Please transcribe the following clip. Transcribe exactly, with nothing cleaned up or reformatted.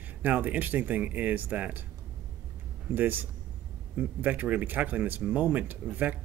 Now, the interesting thing is that this vector we're going to be calculating, this moment vector,